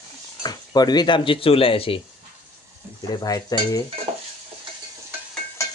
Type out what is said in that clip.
पडवीत आमची चूल आहे अशी. इकडे बाहेरचा हे.